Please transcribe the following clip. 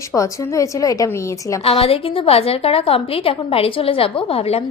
পছন্দ হয়েছিল, এটা নিয়েছিলাম। আমাদের কিন্তু বাজার করা কমপ্লিট, এখন বাড়ি চলে যাব। ভাবলাম।